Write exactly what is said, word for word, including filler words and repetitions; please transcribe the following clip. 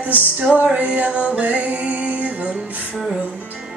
The story of a wave unfurled.